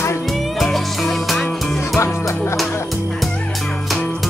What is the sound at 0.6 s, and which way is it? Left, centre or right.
Music, centre.